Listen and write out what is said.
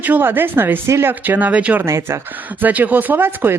Чула десь на весіллях чи на вечорницях. За чехословацької.